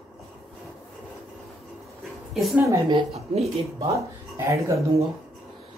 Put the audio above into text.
इसमें मैं अपनी एक बात ऐड कर दूंगा।